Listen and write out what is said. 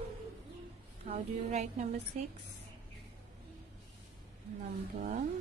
How do you write number 6? Number